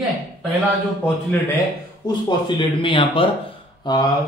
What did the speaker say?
है, पहला जो पोस्टुलेट है उस पोस्टुलेट में यहाँ पर